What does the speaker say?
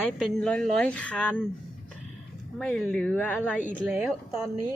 เป็นร้อยๆคัน ไม่เหลืออะไรอีกแล้วตอนนี้